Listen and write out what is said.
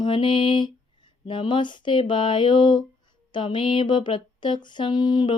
ব্রহ্মণে namaste bio তমেব প্রত্যক্ষং।